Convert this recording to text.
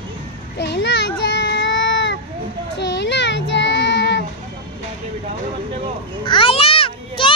Train आजा, train आजा। आया।